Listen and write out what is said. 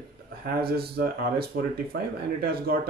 Has is the RS485, and it has got